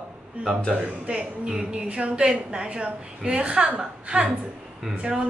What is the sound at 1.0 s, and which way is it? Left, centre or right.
A woman's voice, right.